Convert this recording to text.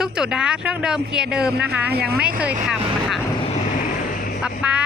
ทุกจุดนะคะ เครื่องเดิมเกียร์เดิมนะคะ ยังไม่เคยทำค่ะ ต่อไป